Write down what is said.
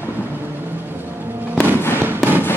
(no speech)